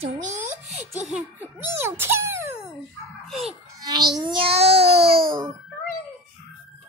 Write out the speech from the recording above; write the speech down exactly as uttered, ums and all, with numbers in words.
We real too. I know.